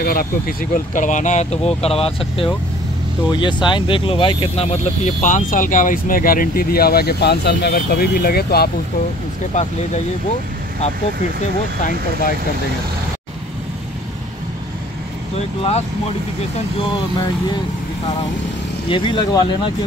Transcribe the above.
अगर आपको किसी को करवाना है तो वो करवा सकते हो। तो ये साइन देख लो भाई कितना, मतलब कि ये 5 साल का इसमें गारंटी दिया हुआ है कि 5 साल में अगर कभी भी लगे तो आप उसको उसके पास ले जाइए, वो आपको फिर से वो साइन प्रोवाइड कर देंगे। तो एक लास्ट मॉडिफिकेशन जो मैं ये दिखा रहा हूँ, ये भी लगवा लेना।